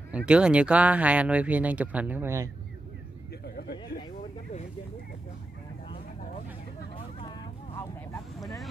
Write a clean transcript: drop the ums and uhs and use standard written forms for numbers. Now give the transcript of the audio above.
Đằng trước hình như có hai anh quay phim đang chụp hình các bạn ơi.